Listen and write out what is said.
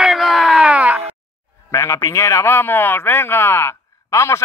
¡Venga! Venga, Piñera, vamos, venga. Vamos.